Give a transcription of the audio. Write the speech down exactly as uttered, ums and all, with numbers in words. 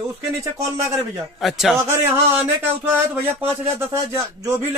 उसके नीचे कॉल ना करे भैया। अच्छा। और अगर यहाँ आने का उठा है तो भैया पाँच हजार दस हजार जो भी।